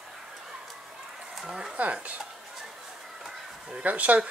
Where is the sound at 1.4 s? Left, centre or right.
Centre.